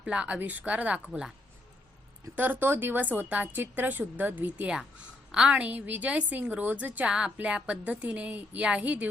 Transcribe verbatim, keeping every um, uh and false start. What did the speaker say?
आपला आविष्कार दाखवला. तर तो दिवस होता चित्र शुद्ध द्वितीया आणि विजय सिंग रोजच्या आपल्या पद्धतीने याही.